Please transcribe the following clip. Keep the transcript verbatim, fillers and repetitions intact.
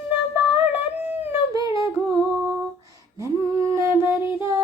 ಬಾಳನ್ನು ಬೆಳಗು, ನನ್ನ ಬರಿದ.